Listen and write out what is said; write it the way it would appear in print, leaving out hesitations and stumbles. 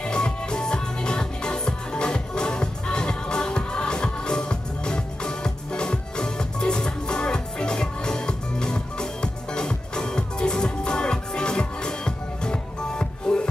This time for Africa. This time for Africa. We're